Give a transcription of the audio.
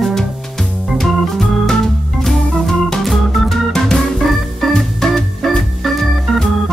(no speech)